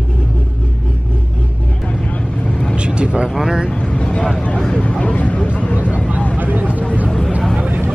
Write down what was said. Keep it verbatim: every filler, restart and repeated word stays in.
G T five hundred.